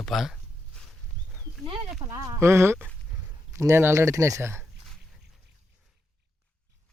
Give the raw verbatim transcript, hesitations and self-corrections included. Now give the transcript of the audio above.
నేనే చెప్పాలా? నేను ఆల్రెడీ తినేసా.